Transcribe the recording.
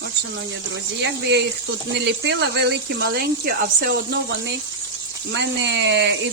От, шановні друзі, як би я їх тут не ліпила, великі, маленькі, а все одно вони в мене.